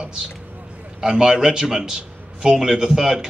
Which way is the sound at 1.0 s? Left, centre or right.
Centre.